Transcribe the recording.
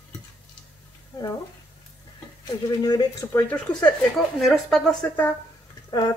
Jo. Takže by měly být křupový. Trošku se, jako nerozpadla se ta